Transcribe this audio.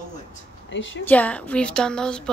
Are you sure? Yeah, we've done those.